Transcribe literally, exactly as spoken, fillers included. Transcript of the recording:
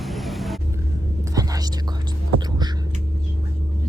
dwanaście godzin podróży.